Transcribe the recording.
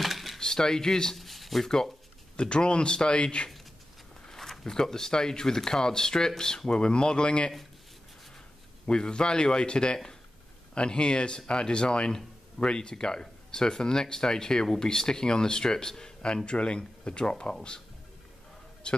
Stages, we've got the drawn stage, we've got the stage with the card strips where we're modelling it, we've evaluated it, and here's our design ready to go. So from the next stage here we'll be sticking on the strips and drilling the drop holes. So